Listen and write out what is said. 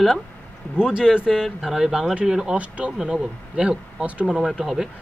এলাম ভু-জেএস এর ধারাবাহিক বাংলা টিউটোরিয়াল অষ্টম না নবম, যাই হোক অষ্টম বা নবম একটা হবে।